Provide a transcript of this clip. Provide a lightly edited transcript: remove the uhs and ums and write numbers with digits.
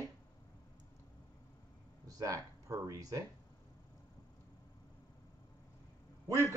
Zach Parise. We've